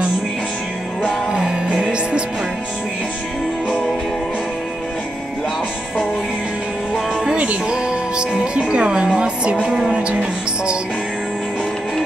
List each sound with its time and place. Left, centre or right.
1.3 s music: centre
7.7 s music: centre